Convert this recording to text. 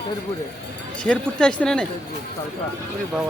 শেরপুর থেকে আসছেন এনে? ওরে বাবা।